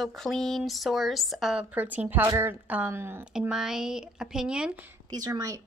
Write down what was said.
Clean source of protein powder, in my opinion. These are my